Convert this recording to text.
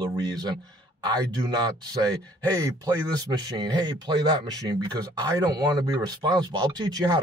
The reason I do not say, hey, play this machine, hey, play that machine, because I don't want to be responsible. I'll teach you how